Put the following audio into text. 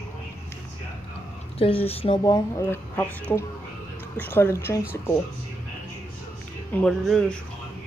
There's a snowball or like a popsicle. It's called a Dreamsicle. And what it is.